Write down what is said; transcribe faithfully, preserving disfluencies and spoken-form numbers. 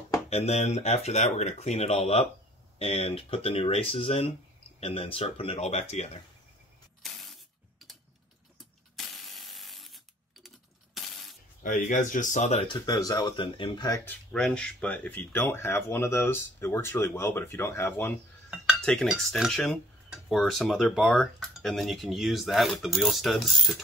And then after that, we're gonna clean it all up and put the new races in and then start putting it all back together. All right, you guys just saw that I took those out with an impact wrench, but if you don't have one of those, it works really well, but if you don't have one, take an extension or some other bar, and then you can use that with the wheel studs to